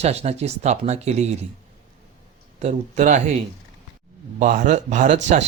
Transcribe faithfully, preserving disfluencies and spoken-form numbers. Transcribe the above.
शासनाची स्थापना केली गेली? तर उत्तर आहे भारत भारत शासन.